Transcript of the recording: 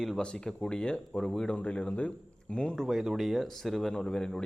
வசிக்கக்கூடிய ஒரு வீடொன்றிலிருந்து 3 வயதுடைய சிறுவன் ஒருவரினுடைய